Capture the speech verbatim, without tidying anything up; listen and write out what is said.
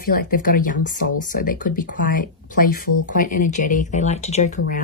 Feel like they've got a young soul, so they could be quite playful, quite energetic. They like to joke around.